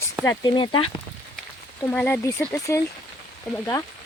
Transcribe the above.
जाते मी आता. तुम्हाला दिसत असेल तर बघा.